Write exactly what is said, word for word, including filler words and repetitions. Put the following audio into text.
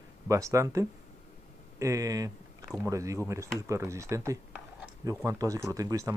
bastante. Eh, como les digo, mire, esto es súper resistente. Yo cuánto hace que lo tengo esta.